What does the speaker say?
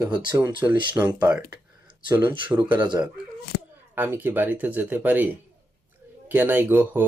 হচ্ছে 39 নং পার্ট। চলুন শুরু করা যাক। আমি কি বাড়িতে যেতে পারি? Can I go?